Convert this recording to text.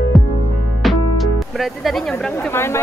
Berarti tadi nyebrang cuma.